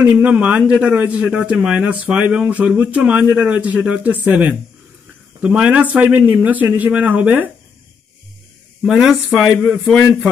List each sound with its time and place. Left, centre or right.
0.0 s a man's voice: centre
8.8 s a man's voice: centre